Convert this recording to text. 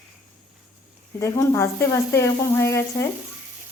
দেখুন, ভাজতে ভাজতে এরকম হয়ে গেছে।